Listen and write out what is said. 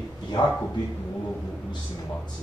Jako bitnu ulogu u simulaciji.